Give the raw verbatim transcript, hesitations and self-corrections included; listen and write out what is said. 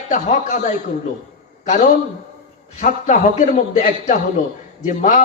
একটা হক আদায় করলো। কারণ সাতটা হকের মধ্যে একটা হলো যে মা।